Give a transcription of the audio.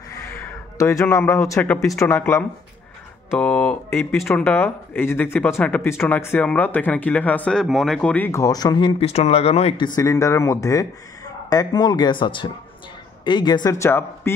তো এই জন্য আমরা হচ্ছে একটা পিস্টন আঁকলাম। তো এই পিস্টনটা এই যে দেখতে পাচ্ছেন একটা পিস্টন আঁকছি আমরা। তো এখানে কি লেখা আছে, মনে করি ঘর্ষণহীন পিস্টন লাগানো একটি সিলিন্ডারের মধ্যে 1 মোল গ্যাস আছে, এই গ্যাসের চাপ পি।